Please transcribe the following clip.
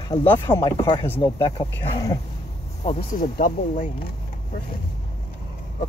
I love how my car has no backup camera. Oh, this is a double lane. Perfect.